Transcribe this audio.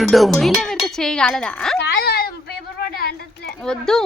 పొయ్యిలో పెడితే చేయగలదా? కాదు, అది పేపర్ పడ్డ అంటట్లే. వద్దు.